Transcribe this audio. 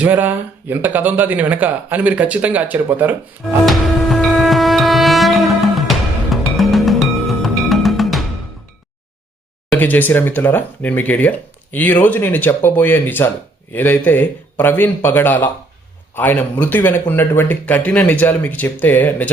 నిజమేరా, ఎంత కథ ఉందా దీని వెనక అని మీరు ఖచ్చితంగా ఆశ్చర్యపోతారు. జయశ్రీరామ్ మిత్రులారా, నేను మీ కేడిఆర్. ఈ రోజు నేను చెప్పబోయే నిజాలు ఏదైతే ప్రవీణ్ పగడాల ఆయన మృతి వెనుకున్నటువంటి కఠిన నిజాలు మీకు చెప్తే.